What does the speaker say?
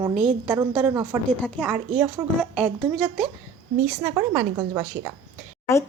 অনেক দারুণ দারুণ অফার দিয়ে থাকে, আর এই অফারগুলো একদমই যাতে মিস না করে মানিকগঞ্জবাসীরা। তাই।